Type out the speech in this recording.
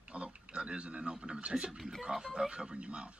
Although that isn't an open invitation for you to cough without covering your mouth.